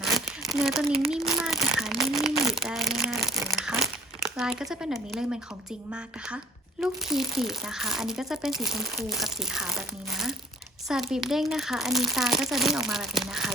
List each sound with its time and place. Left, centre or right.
0.0 s crumpling: centre
1.1 s a sound: centre
5.9 s speech: centre